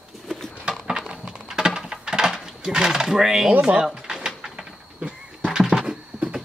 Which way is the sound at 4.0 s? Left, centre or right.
Centre.